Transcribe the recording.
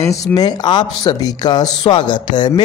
में आप सभी का स्वागत है।